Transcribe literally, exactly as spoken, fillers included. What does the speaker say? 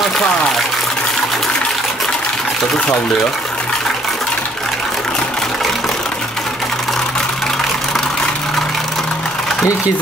Tadı sallıyor. İlk.